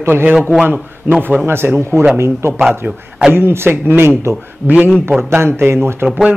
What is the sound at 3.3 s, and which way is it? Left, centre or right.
Speech, right.